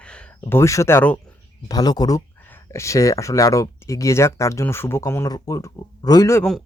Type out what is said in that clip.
ভবিষ্যতে আরও ভালো করুক, সে আসলে আরও এগিয়ে যাক, তার জন্য শুভকামনা রইল। এবং।